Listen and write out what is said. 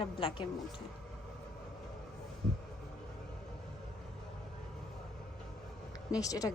ব্ল্যাকের মধ্যে। নেক্সট এটা।